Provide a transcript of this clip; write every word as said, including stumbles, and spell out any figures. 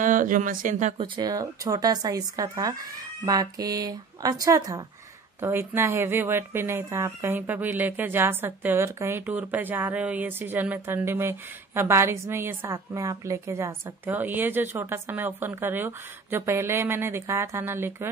जो मशीन था कुछ छोटा साइज का था, बाकी अच्छा था। तो इतना हेवी वेट भी नहीं था, आप कहीं पे भी लेके जा सकते हो। अगर कहीं टूर पे जा रहे हो ये सीजन में, ठंडी में या बारिश में, ये साथ में आप लेके जा सकते हो। ये जो छोटा सा मैं ओपन कर रही हूँ, जो पहले मैंने दिखाया था ना लिक्विड।